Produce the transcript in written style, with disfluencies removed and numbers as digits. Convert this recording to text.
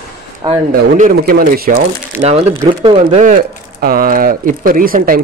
And இன்னொரு முக்கியமான விஷயம், நான் வந்து கிரிப்பு வந்து இப்போ ரீசெண்ட் டைம்.